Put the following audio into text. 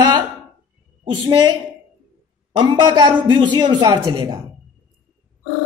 उसमें अंबा का रूप भी उसी अनुसार चलेगा।